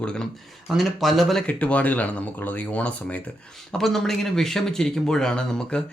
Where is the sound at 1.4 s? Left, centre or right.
Left.